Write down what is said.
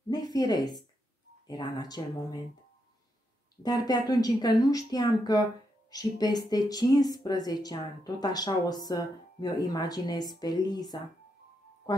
Nefiresc era în acel moment. Dar pe atunci încă nu știam că și peste 15 ani tot așa o să mi-o imaginez pe Liza, cu